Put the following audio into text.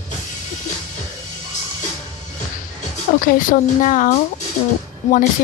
Okay, so now want to see